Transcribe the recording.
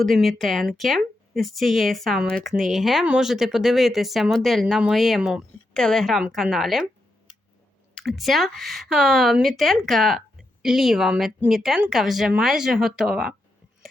Буде мітенки з цієї самої книги. Можете подивитися модель на моєму телеграм-каналі. Ця мітенка, ліва мітенка вже майже готова.